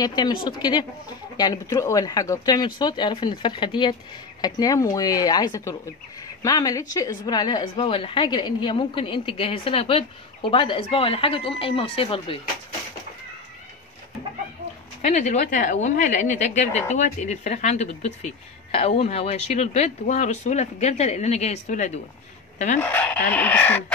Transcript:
هي بتعمل صوت كده، يعني بترق ولا حاجة وبتعمل صوت، اعرف ان الفرخه ديت هتنام وعايزه ترقد. ما عملتش اصبر عليها أسبوع ولا حاجة، لأن هي ممكن انت تجهزي لها بيض وبعد أسبوع ولا حاجة تقوم قايمة وسايبه البيض. فأنا دلوقتي هقومها، لأن ده الجردل دوت اللي الفراخ عنده بتبيض فيه. هقومها وهشيل البيض وهرصه لها في الجردل اللي أنا جهزته لها دوت. تمام، تعالوا نقول بسم الله.